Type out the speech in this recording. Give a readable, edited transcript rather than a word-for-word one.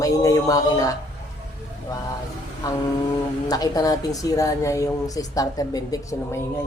Maingay yung makina. Diba? Ang nakita nating sira niya yung sa starter Bendix, yun ang maingay.